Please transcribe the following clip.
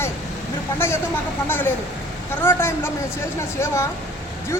మీరు పండగ చేస్తే మాకు పండగ లేదు. కరోనా టైంలో మేము చేసిన సేవ.